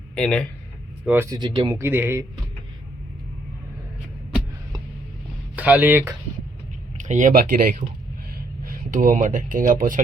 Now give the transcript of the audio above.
એને વ્યવસ્થિત જગ્યાએ મૂકી દે. ખાલી એક અહીંયા બાકી રાખ્યું ધોવા માટે, કેમ કે આ પછાડી.